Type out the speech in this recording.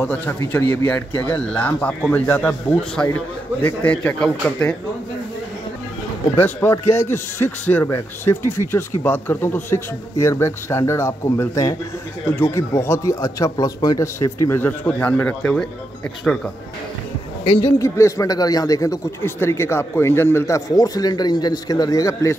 बहुत अच्छा फीचर ये भी ऐड किया गया, लैंप आपको मिल जाता है। बूट साइड देखते हैं, चेकआउट करते हैं। और बेस्ट पार्ट क्या है कि 6 airbag, safety features की बात करता हूँ तो 6 एयरबैग स्टैंडर्ड आपको मिलते हैं, तो जो कि बहुत ही अच्छा प्लस पॉइंट है सेफ्टी मेजर्स को ध्यान में रखते हुए एक्स्टर का। इंजन की प्लेसमेंट अगर यहाँ देखें तो कुछ इस तरीके का आपको इंजन मिलता है। 4 सिलेंडर इंजन इसके अंदर दिया गया। प्लेस।